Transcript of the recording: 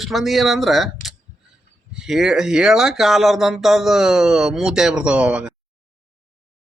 ಮಂದಿ ಏನಂದ್ರೆ ಹೇಳಕ್ಕೆ ಆಗ್ಲಾರ್ದಂಥದ್ದು ಮೂತಿ ಆಗ್ಬಿಡ್ತಾವೆ ಅವಾಗ.